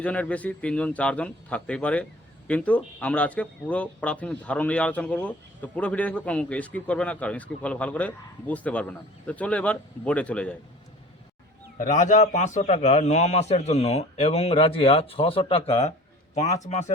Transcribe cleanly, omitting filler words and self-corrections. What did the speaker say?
দুজনের বেশি, তিনজন চারজন থাকতেই পারে। কিন্তু আমরা আজকে পুরো প্রাথমিক ধারণা নিয়ে আলোচনা করব। তো পুরো ভিডিও দেখবে, কোনো স্কিপ করবে না, কারণ স্কিপ করলে ভালো করে বুঝতে পারবে না। তো চলো এবার বোর্ডে চলে যায়। রাজা 500 টাকা 9 মাসের জন্য এবং রাজিয়া 600 টাকা 5 মাসের।